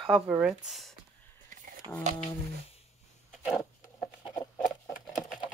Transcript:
Cover it.